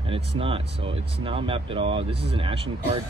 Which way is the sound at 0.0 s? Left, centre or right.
Right.